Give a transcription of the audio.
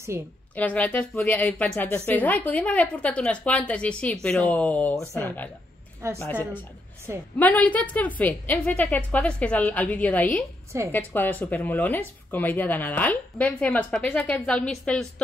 Sí. I les galetes he pensat després, ai, podíem haver portat unes quantes i així, però estan a casa. Me les he deixat. Manualitats que hem fet. Hem fet aquests quadres, que és el vídeo d'ahir. Aquests quadres supermolones, com a idea de Nadal. Vam fer amb els papers aquests del Mistletoe.